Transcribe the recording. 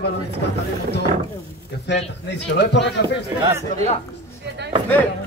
על הרצפה, תרים אותו. יפה, תכניס, שלא ייפול הקלפים, סליחה, חבילה. שניר.